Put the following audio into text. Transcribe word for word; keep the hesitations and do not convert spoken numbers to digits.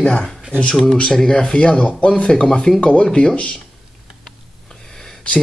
En su serigrafiado once coma cinco voltios. Si